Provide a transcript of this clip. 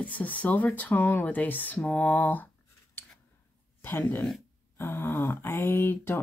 It's a silver tone with a small pendant. I don't